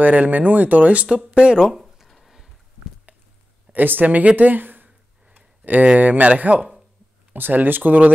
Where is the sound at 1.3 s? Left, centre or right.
Right.